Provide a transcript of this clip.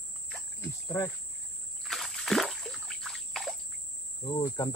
Strike. Tuh, ikan.